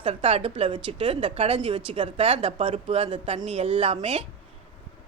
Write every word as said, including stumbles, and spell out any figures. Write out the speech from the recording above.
பாத்திரத்தை அடுப்பில் வச்சுட்டு இந்த கடைஞ்சி வச்சுக்கிறத அந்த பருப்பு அந்த தண்ணி எல்லாமே.